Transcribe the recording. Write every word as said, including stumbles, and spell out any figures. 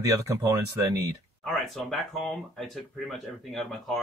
The other components that I need. All right, so I'm back home. I took pretty much everything out of my car.